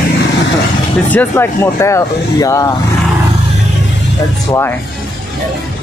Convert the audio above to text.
It's just like motel. Yeah. That's why.